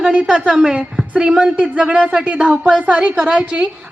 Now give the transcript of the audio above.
गणिताचा मेळ. श्रीमंतीत जगण्यासाठी धावपळ सारी करायची.